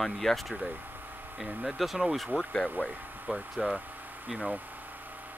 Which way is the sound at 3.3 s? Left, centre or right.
Centre.